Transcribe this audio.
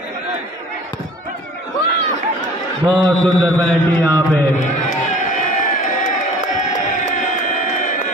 बहुत सुंदर पेनल्टी यहाँ पे।